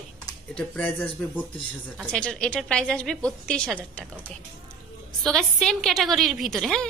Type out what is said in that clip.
এটা প্রাইস আসবে 32,000 টাকা। আচ্ছা, এটার প্রাইস আসবে 32,000 টাকা। ওকে, so guys same ক্যাটাগরির ভিতরে, হ্যাঁ।